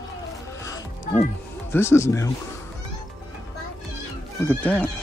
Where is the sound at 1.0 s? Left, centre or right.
Left.